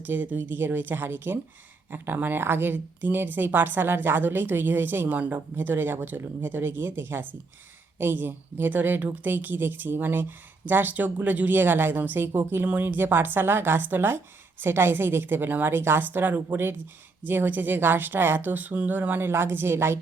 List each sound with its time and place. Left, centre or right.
0.0 s a woman's voice: right